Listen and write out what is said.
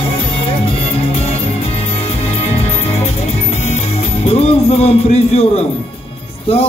Бронзовым призером стал